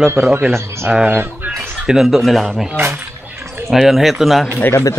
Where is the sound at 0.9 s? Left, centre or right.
Right.